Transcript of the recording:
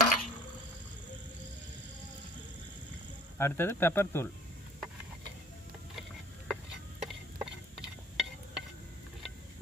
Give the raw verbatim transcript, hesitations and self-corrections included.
அடுத்தது பெப்பர் தூள்.